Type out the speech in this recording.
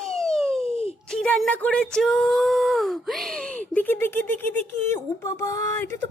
কি রান্না করেছো? দেখি দেখি দেখি দেখি। ও বাবা, এটা তো।